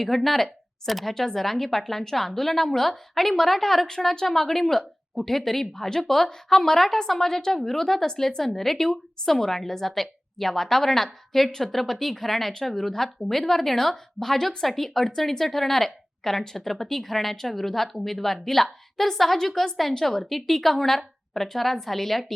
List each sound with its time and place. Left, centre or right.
0.0 s a woman's voice: centre
5.7 s a woman's voice: centre